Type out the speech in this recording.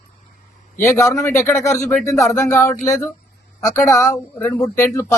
ఏ government ఎక్కడ ఖర్చు పెట్టిందో అర్థం కావట్లేదు. అక్కడ 2-3 టెంట్లు.